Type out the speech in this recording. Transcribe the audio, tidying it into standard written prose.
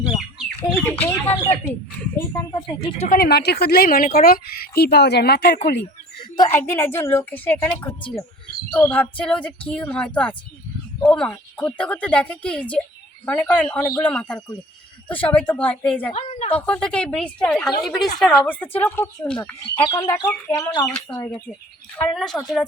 এই যে এইখানটাতে একটুখানি মাটি খুঁজলেই মনে করো ই পাওয়া যায়, মাথার খুলি। তো একদিন একজন লোক এসে এখানে খুঁজছিল, তো ভাবছিল যে কি হয়তো আছে। ও মা, খুঁজতে খুঁজতে দেখে কি যে মনে করেন অনেকগুলো মাথার খুলি। তো সবাই তো ভয় পেয়ে যায়। তখন থেকে এই ব্রিজটার অবস্থা ছিল খুব সুন্দর, এখন দেখো কেমন অবস্থা হয়ে গেছে। কারণ না সচরাচর।